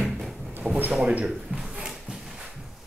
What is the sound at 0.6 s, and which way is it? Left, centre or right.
Speech, centre.